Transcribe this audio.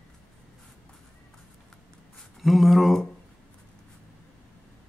Numero.